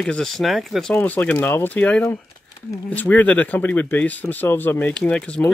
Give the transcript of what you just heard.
As a snack, that's almost like a novelty item. It's weird that a company would base themselves on making that, because most